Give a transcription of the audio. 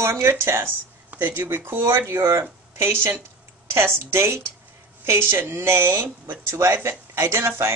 Your test, that you record your patient test date, patient name with two identifiers.